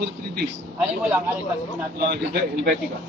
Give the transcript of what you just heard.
3 days. Ano mo lang, ano yung po natin? Helvetica.